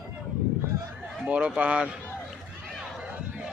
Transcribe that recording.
বড় পাহাড়।